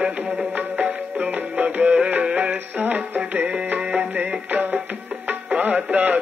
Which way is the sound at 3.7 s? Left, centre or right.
Right.